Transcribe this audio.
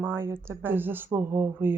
Тебе. Ти заслуговуєш.